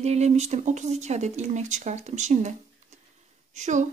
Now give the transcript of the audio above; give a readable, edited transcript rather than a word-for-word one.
Belirlemiştim. 32 adet ilmek çıkarttım. Şimdi şu